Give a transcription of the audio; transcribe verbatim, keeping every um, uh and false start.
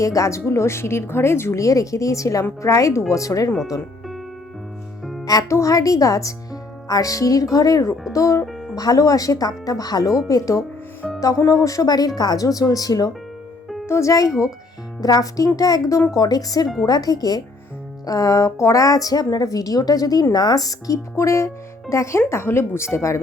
গাছগুলো সিঁড়ির ঘরে ঝুলিয়ে রেখে দিয়েছিলাম প্রায় দু বছরের মতন। এত হার্ডি গাছ, আর সিঁড়ির ঘরে রোদও ভালো আসে, তাপটা ভালোও পেত। তখন অবশ্য বাড়ির কাজও চলছিল। তো যাই হোক, গ্রাফটিংটা একদম কডেক্সের গোড়া থেকে করা আছে। আপনারা ভিডিওটা যদি না স্কিপ করে দেখেন তাহলে বুঝতে পারবেন।